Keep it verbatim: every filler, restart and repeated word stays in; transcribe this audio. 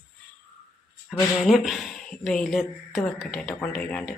അപ്പോൾ ഞാൻ വെയിലത്ത് വെക്കട്ടെ കേട്ടോ കൊണ്ടുപോയിക്കാണ്ട്.